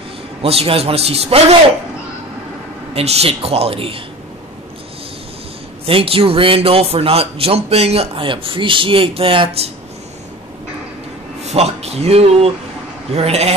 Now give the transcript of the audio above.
Unless you guys want to see Spyro! And shit quality. Thank you, Randall, for not jumping. I appreciate that. Fuck you. You're an